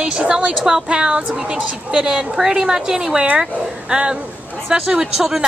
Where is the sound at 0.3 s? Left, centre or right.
Right.